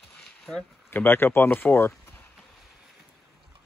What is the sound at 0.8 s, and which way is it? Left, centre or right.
Speech, left.